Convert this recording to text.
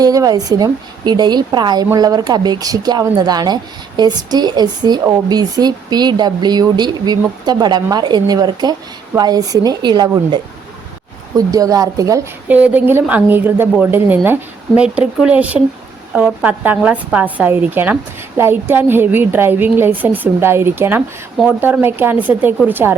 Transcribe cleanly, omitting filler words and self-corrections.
വയസ്സിനും ഇടയിൽ പ്രായമുള്ളവർക്ക് അപേക്ഷിക്കാവുന്നതാണ്. ST, SC, OBC, PWD, വിമുക്ത ഭടന്മാർ എന്നിവർക്ക് വയസ്സിന് ഇളവുണ്ട്. ഉദ്യോഗാർത്ഥികൾ ഏതെങ്കിലും അംഗീകൃത ബോർഡിൽ നിന്ന് matriculation 10-ാം class പാസ്സായിരിക്കണം. Light and heavy driving licence ഉണ്ടായിരിക്കണം. മോട്ടോർ മെക്കാനിസത്തെക്കുറിച്ച്.